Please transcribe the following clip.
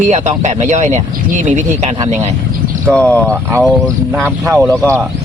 พี่เอาตองแปดมาย่อยเนี่ยพี่มีวิธีการทำยังไง ก็เอาน้ำเข้าแล้วก็